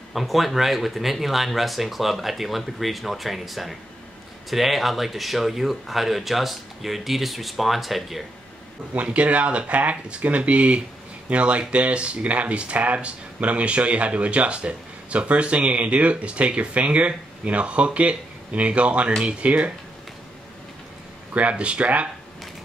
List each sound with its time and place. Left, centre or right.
0.1 s speech: centre
8.9 s speech: right
21.3 s speech: right